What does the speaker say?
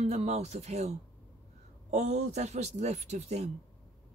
The mouth of hell, all that was left of them.